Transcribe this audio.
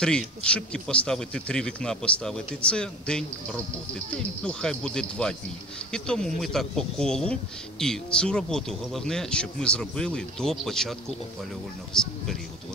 Три шибки поставити, три вікна поставити – це день роботи. День, ну хай буде 2 дні. І тому ми так по колу, і цю роботу головне, щоб ми зробили до початку опалювального періоду.